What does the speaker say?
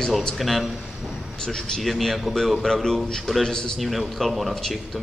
S Holzkenem, což přijde mi jakoby opravdu škoda, že se s ním neutkal Moravčík, to.